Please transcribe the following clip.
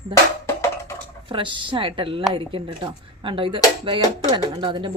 ഇതാ ഫ്രഷായിട്ടെല്ലാം ഇരിക്കുന്നുണ്ട് കേട്ടോ. കണ്ടോ, ഇത് വിയർത്ത് തന്നെ കണ്ടോ, അതിന്റെ.